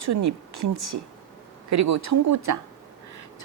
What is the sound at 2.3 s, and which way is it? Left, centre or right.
Speech, right.